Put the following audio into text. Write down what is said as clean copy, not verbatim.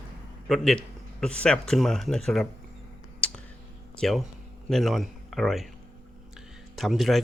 รสเด็ดรสแซ่บขึ้นมานะครับ เจียวแน่นอนอร่อย ทำทีไร